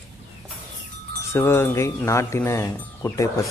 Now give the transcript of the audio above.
சிவகங்கை நாட்டின குட்டை பசு.